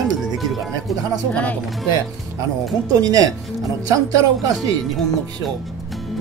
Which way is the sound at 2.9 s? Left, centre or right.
Right.